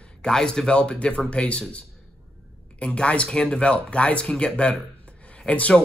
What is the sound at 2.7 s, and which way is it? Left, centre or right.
Speech, left.